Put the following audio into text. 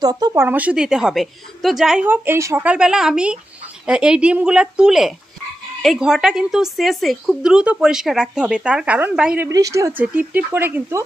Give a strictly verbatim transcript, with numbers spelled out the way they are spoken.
তথ্য পরামর্শ দিতে হবে। তো যাই হোক, এই সকালবেলা আমি এই ডিমগুলা তুলে এই ঘরটা কিন্তু শেষে খুব দ্রুত পরিষ্কার রাখতে হবে, তার কারণ বাইরে বৃষ্টি হচ্ছে, টিপ টিপ করে কিন্তু।